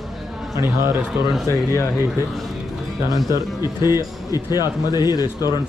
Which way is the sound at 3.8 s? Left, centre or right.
Left.